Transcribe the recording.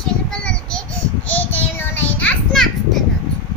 చిన్నపిల్లలకి ఏ టైంలోనైనా స్నాక్స్ తినొచ్చు.